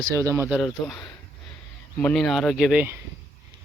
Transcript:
Save the Mother Earth. ಮಣ್ಣಿನ ಆರೋಗ್ಯವೇ.